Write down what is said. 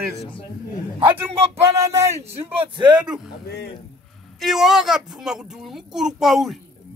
Hatingopananai nzvimbo dzedu. Iwe wakabvuma kuti uyu mukuru kwauri.